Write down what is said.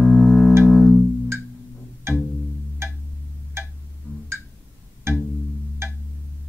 (no speech)